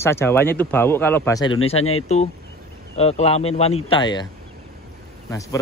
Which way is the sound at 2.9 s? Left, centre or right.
Centre.